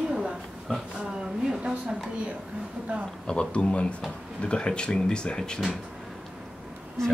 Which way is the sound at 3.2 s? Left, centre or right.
Centre.